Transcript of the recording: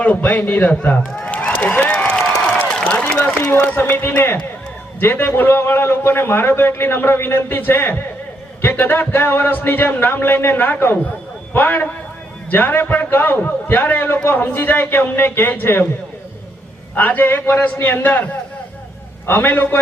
ભય નહીં રહેતા. એટલે આદિવાસી યુવા સમિતિને જે તે બોલવા વાળા લોકોને મારે તો એટલી નમ્ર વિનંતી છે કે કદાચ ગયા વર્ષની જેમ નામ લઈને ના કહું, પણ જ્યારે પણ કહું ત્યારે એ લોકો સમજી જાય કે અમને કહે છે એમ. આજે એક વર્ષની અંદર અમે લોકો.